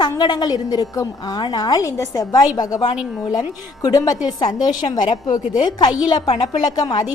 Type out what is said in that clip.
சங்கடங்கள் இருந்திருக்கும். ஆனால் இந்த செவ்வாய் பகவானின் மூலம் குடும்பத்தில் சந்தோஷம் வரப்போகுது. கையில பணப்புழக்கம்.